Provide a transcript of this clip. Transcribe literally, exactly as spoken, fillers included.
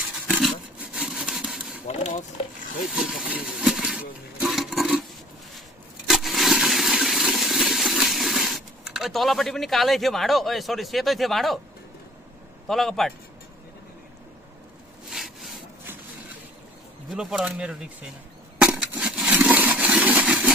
ओइ तलपट्टि पनि कालै थियो भाँडो, ओइ सरी सेतै थियो भाँडो तलको पार्ट। दुलो पढाउने मेरो रिक्स छैन।